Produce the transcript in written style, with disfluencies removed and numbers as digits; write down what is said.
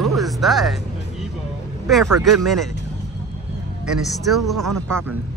Who is that? Been here for a good minute. And it's still a little on the popping.